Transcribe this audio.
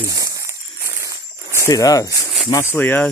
Fit as, muscly as.